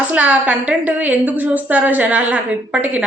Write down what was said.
అసలు ఆ కంటెంట్ ఎందుకు చూస్తారో జనాలు నాకు ఇప్పటికీ.